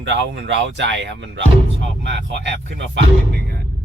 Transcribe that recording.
เร้ามันเร้าใจครับ มันเร้าชอบมากขอแอบขึ้นมาฟังนิดนึงฮะ